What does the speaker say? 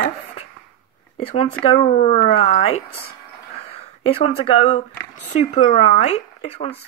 This one's to go right. This one's to go super right. This one's